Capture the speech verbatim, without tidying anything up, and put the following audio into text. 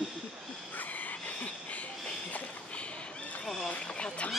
Oh, ka.